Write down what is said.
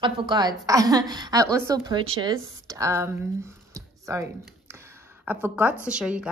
I forgot. I also purchased, sorry, I forgot to show you guys.